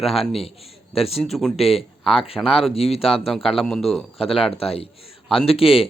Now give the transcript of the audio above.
విగ్రహాన్ని దర్శించుకుంటే ఆ క్షణాలు జీవితాంతం కళ్ళ ముందు కదలాడతాయి. అందుకే.